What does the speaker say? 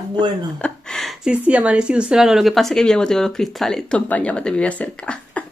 Bueno. Sí, amanecido un solano. Lo que pasa es que me tengo los cristales. Esto empañaba, te me voy a acercar.